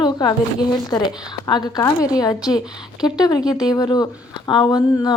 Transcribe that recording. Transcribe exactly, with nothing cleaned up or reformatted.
ಕಾವೇರಿಗೆ ಹೇಳ್ತಾರೆ. ಆಗ ಕಾವೇರಿ, ಅಜ್ಜಿ, ಕೆಟ್ಟವರಿಗೆ ದೇವರು ಒಂದು.